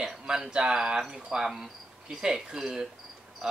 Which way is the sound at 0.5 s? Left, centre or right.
Centre.